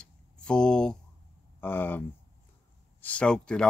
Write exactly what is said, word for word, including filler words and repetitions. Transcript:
Full, um, soaked it